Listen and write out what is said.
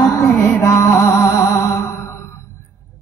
तेरा।